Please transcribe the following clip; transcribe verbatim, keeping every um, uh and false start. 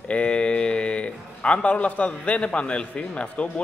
Ε, αν παρόλα αυτά δεν επανέλθει με αυτό,